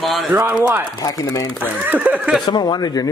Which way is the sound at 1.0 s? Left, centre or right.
Left.